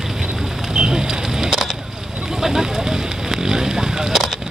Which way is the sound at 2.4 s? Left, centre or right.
Centre.